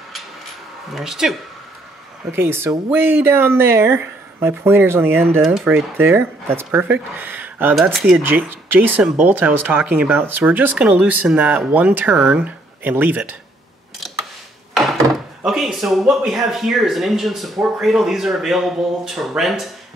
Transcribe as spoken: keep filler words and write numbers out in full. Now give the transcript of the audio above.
And there's two. Okay, so way down there, my pointer's on the end of right there. That's perfect. Uh, that's the adjacent bolt I was talking about. So we're just gonna loosen that one turn and leave it. Okay, so what we have here is an engine support cradle. These are available to rent.